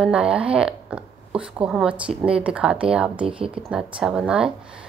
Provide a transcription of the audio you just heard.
बनाया है उसको हम अच्छी दिखाते हैं। आप देखिए कितना अच्छा बना है।